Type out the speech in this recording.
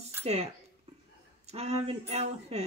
Step. I have an elephant.